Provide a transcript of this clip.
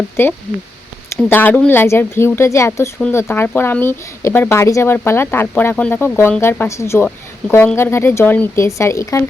মধ্যে দারুণ লাগছে, আর ভিউটা যে এত সুন্দর। তারপর আমি এবার বাড়ি যাওয়ার পালা। তারপর এখন দেখো গঙ্গার পাশে গঙ্গার ঘাটে জল নিতে এসেছে। আর এখানকার।